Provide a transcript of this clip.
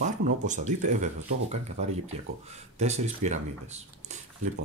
Υπάρχουν, όπως θα δείτε, βέβαια, το έχω κάνει καθαρά αιγυπτιακό. 4 πυραμίδες. Λοιπόν,